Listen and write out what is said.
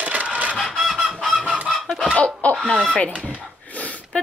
Oh, now they're fighting. But